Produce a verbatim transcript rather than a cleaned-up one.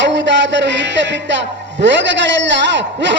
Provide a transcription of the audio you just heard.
ಯಾವುದಾದರೂ ಇದ್ದ ಬಿದ್ದ ಭೋಗಗಳೆಲ್ಲ.